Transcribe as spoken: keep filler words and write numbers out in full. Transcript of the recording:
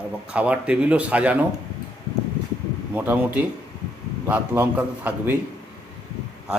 খাবার টেবিলও সাজানো মোটামুটি, ভাত লঙ্কা তো থাকবেই।